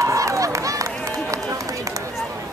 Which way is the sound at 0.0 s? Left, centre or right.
Right.